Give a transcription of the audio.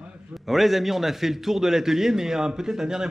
Voilà les amis, on a fait le tour de l'atelier, mais peut-être un dernier